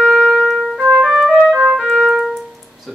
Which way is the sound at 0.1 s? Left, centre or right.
Centre.